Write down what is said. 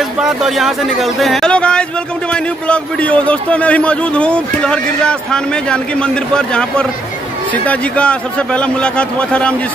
बात और यहाँ से निकलते हैं। Hello guys, welcome to my new blog video. दोस्तों मैं अभी मौजूद हूँ फुलहर गिरजा स्थान में, जानकी मंदिर पर, जहाँ पर सीता जी का सबसे पहला मुलाकात हुआ था राम जी।